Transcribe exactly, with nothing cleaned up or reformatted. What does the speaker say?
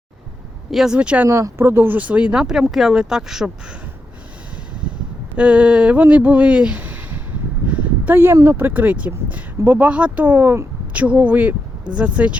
Я, звичайно, продовжу свої напрямки, але так, щоб е, вони були таємно прикриті. Бо багато чого ви за цей